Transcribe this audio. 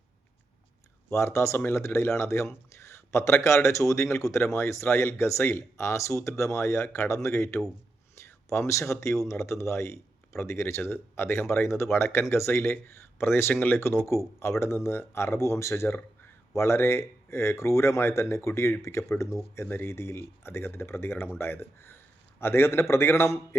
വാർത്താ സമ്മേളനത്തിനിടയിലാണ് അദ്ദേഹം പത്രക്കാരുടെ ചോദ്യങ്ങൾക്കുത്തരമായി ഇസ്രായേൽ ഗസയിൽ ആസൂത്രിതമായ കടന്നുകയറ്റവും വംശഹത്യയും നടത്തുന്നതായി പ്രതികരിച്ചത്. അദ്ദേഹം പറയുന്നത്, വടക്കൻ ഗസയിലെ പ്രദേശങ്ങളിലേക്ക് നോക്കൂ, അവിടെ നിന്ന് അറബ് വംശജർ വളരെ ക്രൂരമായി തന്നെ കുടിയൊഴിപ്പിക്കപ്പെടുന്നു എന്ന രീതിയിൽ അദ്ദേഹത്തിൻ്റെ പ്രതികരണമുണ്ടായത്. അദ്ദേഹത്തിൻ്റെ പ്രതികരണം.